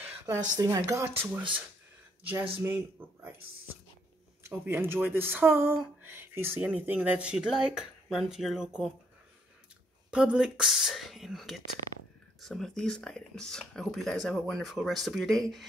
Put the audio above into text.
Last thing I got was jasmine rice. Hope you enjoyed this haul. If you see anything that you'd like, run to your local Publix and get some of these items. I hope you guys have a wonderful rest of your day.